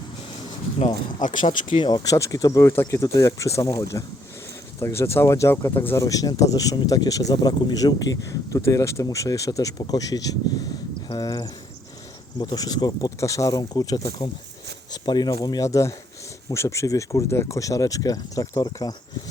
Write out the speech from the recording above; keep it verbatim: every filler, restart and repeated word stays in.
No, a krzaczki, o, krzaczki to były takie tutaj jak przy samochodzie. Także cała działka tak zarośnięta, zresztą i tak jeszcze zabrakło mi żyłki. Tutaj resztę muszę jeszcze też pokosić, e, bo to wszystko pod kaszarą, kurczę, taką spalinową jadę. Muszę przywieźć, kurde, kosiareczkę, traktorka.